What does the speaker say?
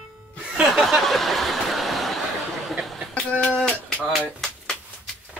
はい。